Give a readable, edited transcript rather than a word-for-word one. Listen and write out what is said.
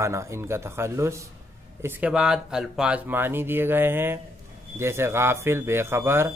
इनका तखल्लुस। इसके बाद अल्फाज मानी दिए गए हैं, जैसे गाफिल बेखबर।